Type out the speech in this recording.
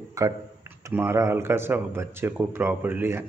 Cut मारा हल्का सा और बच्चे को प्रॉपरली।